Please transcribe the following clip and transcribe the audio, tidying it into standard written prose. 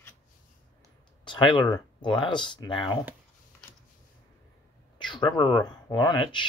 Tyler Glasnow. Trevor Larnach.